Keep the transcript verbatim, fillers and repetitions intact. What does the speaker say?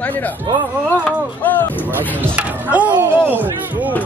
Line it up. Oh, oh, oh, oh. Oh! Oh!